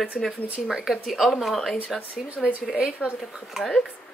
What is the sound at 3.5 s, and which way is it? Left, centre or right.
Speech, centre.